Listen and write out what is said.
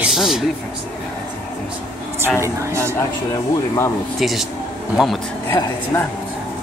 Subtle difference, I think. It's really nice. And actually a woolly mammoth. This is mammoth. Yeah, it's mammoth.